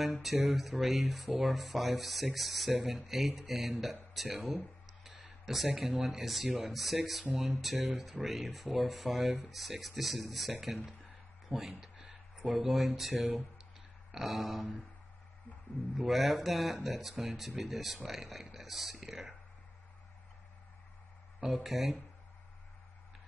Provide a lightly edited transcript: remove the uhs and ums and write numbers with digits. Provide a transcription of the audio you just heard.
1, 2, 3, 4, 5, 6, 7, 8, and 2. The second one is 0 and 6. 1, 2, 3, 4, 5, 6. This is the second point. If we're going to graph that, that's going to be this way, like this here. Okay.